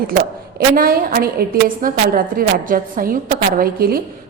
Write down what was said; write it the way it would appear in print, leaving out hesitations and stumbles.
घेतलं. एनआयए आणि एटीएसनं काल रात्री राज्यात संयुक्त कारवाई केली.